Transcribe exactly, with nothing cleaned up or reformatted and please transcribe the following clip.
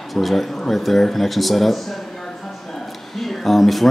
So it's right, right there, connection setup. Um, if you